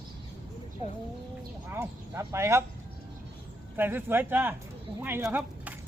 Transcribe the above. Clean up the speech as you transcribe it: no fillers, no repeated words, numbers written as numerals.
โอ้โหเอาจัดไปครับ ใส่สวยๆจ้าไม่แล้วครับ